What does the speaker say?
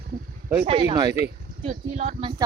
เฮ้ย ไปอีกหน่อยสิ จุดที่รถมันจ